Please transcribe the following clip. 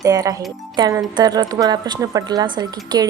तयार आहे. त्यानंतर तुम्हाला प्रश्न पडला असेल की केळी.